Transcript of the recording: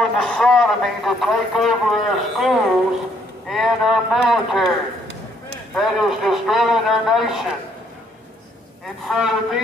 The sodomy to take over our schools and our military. That is destroying our nation. And so.